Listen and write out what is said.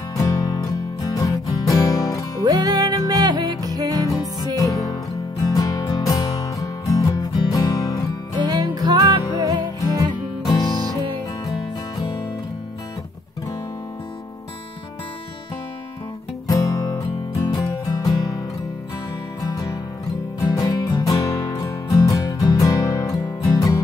With an American seal and corporate handshake.